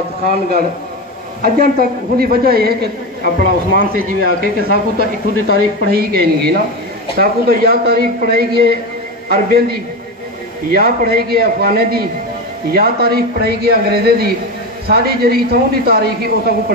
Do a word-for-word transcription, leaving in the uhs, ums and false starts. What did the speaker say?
खानगढ़ अजन तक। उनकी वजह यह है कि अपना उस्मान से जिवें आखे कि साकू तो इत्थों की तारीख पढ़ाई गई नहीं ना, साकू तो या तारीख पढ़ाई गई है अरबियों दी, या पढ़ाई गई अफगाने दी, या तारीख पढ़ाई गई अंग्रेज़े दी। साडी जी इत्थों की तारीख ही, ओह् साकू।